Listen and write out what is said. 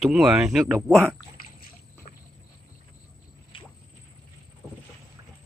Trúng rồi, nước đục quá.